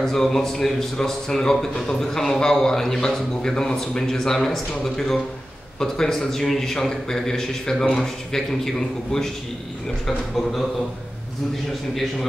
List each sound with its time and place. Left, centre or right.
0.0 s a man's voice: centre
11.9 s a man's voice: centre